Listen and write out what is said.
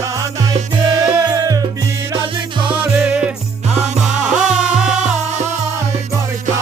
বিরাজ করে আমার।